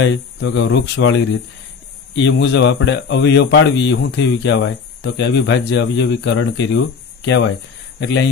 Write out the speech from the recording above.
તો કે વૃક્ષવાળી રીત. એ મુજબ આપણે અવયવ પાડવી એ શું થયું કહેવાય? તો કે અવિભાજ્ય અવયવીકરણ કર્યું કહેવાય. એટલે.